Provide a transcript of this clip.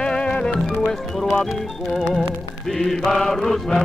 Él es nuestro amigo. Viva Roosevelt.